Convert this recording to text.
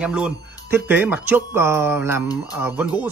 Em luôn. Thiết kế mặt trước làm vân gỗ.